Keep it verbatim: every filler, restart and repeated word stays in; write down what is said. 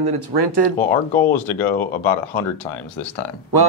That it's rented. Well, our goal is to go about a hundred times this time. Well,